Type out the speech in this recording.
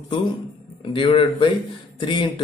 2 divided by 3 into.